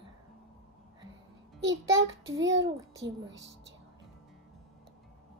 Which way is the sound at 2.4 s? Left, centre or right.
Right.